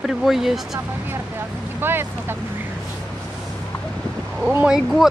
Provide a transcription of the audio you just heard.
Прибой есть. Кабо-Верде, а загибается так. Oh my God.